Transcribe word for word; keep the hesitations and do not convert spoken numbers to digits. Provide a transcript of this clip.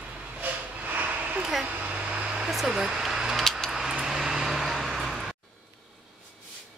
Okay, this will work.